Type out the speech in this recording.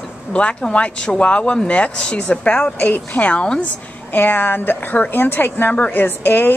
Black and white Chihuahua mix. She's about 8 pounds, and her intake number is A.